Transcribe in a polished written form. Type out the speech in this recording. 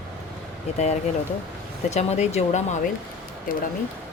हे तयार केलं होतं. त्याच्यामध्ये जेवढा मावेल तेवढा मी.